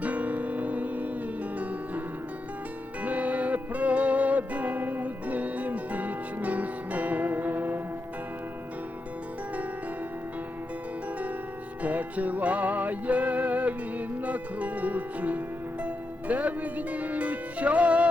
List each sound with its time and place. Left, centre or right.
0.0 s music: right
3.0 s music: right
11.8 s music: right